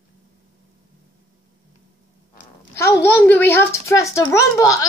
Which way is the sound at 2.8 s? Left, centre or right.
Centre.